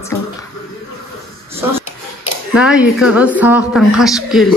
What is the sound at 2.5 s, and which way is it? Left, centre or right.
A woman's voice, centre.